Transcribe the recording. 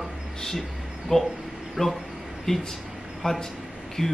4、5、6、7、8、9。